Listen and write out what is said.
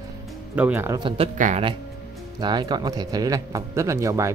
Đâu nhỉ, ở phần tất cả này. Đấy, các bạn có thể thấy này, đọc rất là nhiều bài.